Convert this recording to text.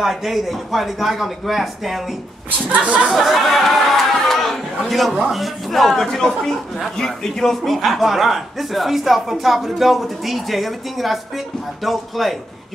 Guy Day Day. You're probably the guy on the grass, Stanley. You know, but you don't speak. You don't speak Ebonics. This is freestyle from top of the dome with the DJ. Everything that I spit, I don't play.